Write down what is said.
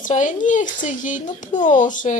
Ja nie chcę jej, no proszę.